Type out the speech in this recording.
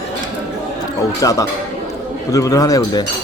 어우, 짜다. 부들부들하네요, 근데.